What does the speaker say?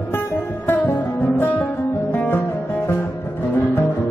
(no speech)